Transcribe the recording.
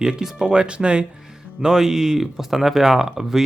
Opieki Społecznej. No i postanawia